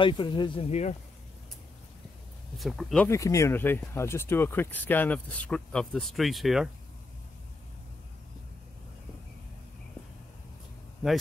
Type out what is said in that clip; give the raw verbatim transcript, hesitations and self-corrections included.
It is in here. It's a lovely community. I'll just do a quick scan of the of the street here. Nice.